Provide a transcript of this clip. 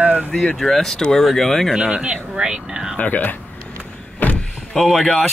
Have the address to where we're going or not? Getting it right now. Okay. Oh my gosh.